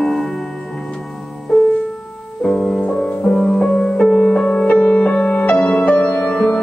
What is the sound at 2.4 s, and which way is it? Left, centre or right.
Music, centre.